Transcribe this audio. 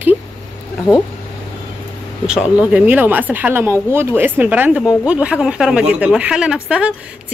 اهو ما شاء الله جميلة، ومقاس الحلة موجود واسم ال brand موجود وحاجه محترمه جدا، والحله نفسها.